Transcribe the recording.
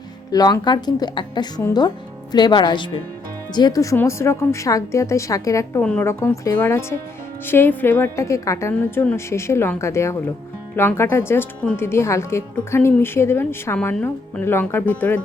লঙ্কার কিন্তু একটা সুন্দর ফ্লেভার আসবে। যেহেতু সমস্ত রকম শাক দেওয়া, তাই শাকের একটা অন্যরকম ফ্লেভার আছে। সেই ফ্লেভারটাকে কাটানোর জন্য শেষে লঙ্কা দেওয়া হলো। লঙ্কাটা জাস্ট খুন্তি দিয়ে হালকা একটুখানি মিশিয়ে দেবেন, সামান্য, মানে লঙ্কার ভিতরে।